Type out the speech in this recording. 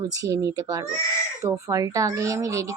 গুছিয়ে নিতে পারবো। তো ফলটা আগেই আমি রেডি।